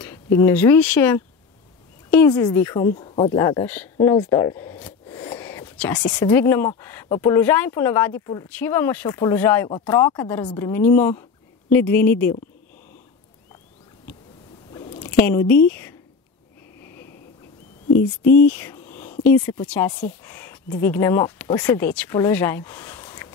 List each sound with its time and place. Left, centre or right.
0.0 s speech: centre
2.0 s a sound: centre
2.3 s speech: centre
2.8 s speech: left; by 5.1 s centre
5.2 s whispering: centre
6.0 s speech: centre
9.7 s speech: left
14.7 s squish: centre
15.2 s speech: centre
18.3 s a sound: centre
19.2 s speech: centre